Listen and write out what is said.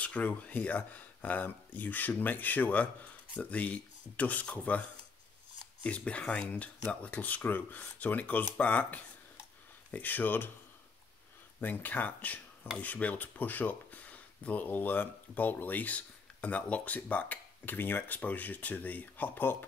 Screw here, you should make sure that the dust cover is behind that little screw. So when it goes back, it should then catch, or you should be able to push up the little bolt release, and that locks it back, giving you exposure to the hop up.